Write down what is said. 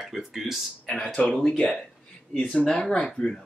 With Goose, and I totally get it. Isn't that right, Bruno?